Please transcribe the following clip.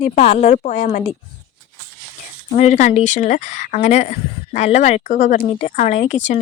നീ പാർലറിൽ പോയാൽ മതി. അങ്ങനെ ഒരു കണ്ടീഷനിൽ അങ്ങനെ നല്ല വഴക്കൊക്കെ പറഞ്ഞിട്ട് അവളെ കിച്ചണിൽ.